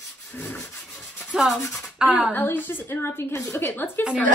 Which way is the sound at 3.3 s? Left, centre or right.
Left.